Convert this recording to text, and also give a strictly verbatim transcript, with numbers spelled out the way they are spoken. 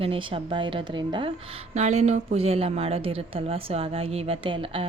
ಗಣೇಶ ಹಬ್ಬ ಇರೋದ್ರಿಂದ ನಾಳೆನೂ ಪೂಜೆ ಎಲ್ಲ ಮಾಡೋದಿರುತ್ತಲ್ವ, ಸೊ ಹಾಗಾಗಿ ಇವತ್ತೇ ಎಲ್ಲ.